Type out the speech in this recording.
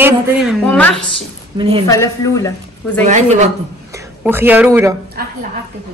تاني من ومحشي من هنا. وفلفلوله وزيتونه وعندي بطن. وخياروره. أحلى عك.